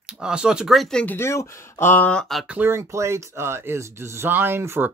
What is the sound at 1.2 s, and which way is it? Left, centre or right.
Speech, left.